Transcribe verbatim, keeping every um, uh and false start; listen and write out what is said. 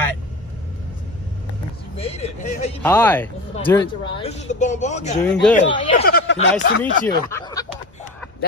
You made it. Hey, how you doing? Hi. Doing, This is the bonbon guy. Doing good. Nice to meet you.